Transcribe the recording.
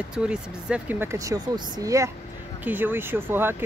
ال touristes بزاف كما كتشوفوا، السياح كيجيو يشوفوها.